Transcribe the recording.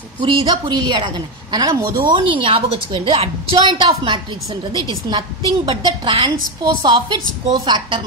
புரியுதா புரியலையாடாகன்னு? அதனால மொதல் நீ ஞாபகம் வச்சுக்க வேண்டியது, adjoint of மேட்ரிக்ஸ்ன்றது it is nothing but the transpose of its cofactor.